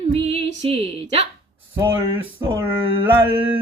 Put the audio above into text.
미 시작. 솔, 솔, 랄.